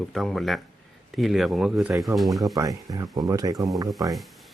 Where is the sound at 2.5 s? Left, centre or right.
Centre.